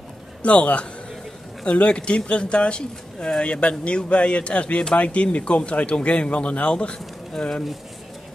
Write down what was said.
Laura, een leuke teampresentatie. Je bent nieuw bij het SBA Bike Team. Je komt uit de omgeving van Den Helder.